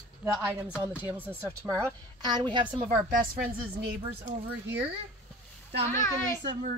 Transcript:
the items on the tables and stuff tomorrow. And we have some of our best friends as neighbors over here. Dominic and Lisa.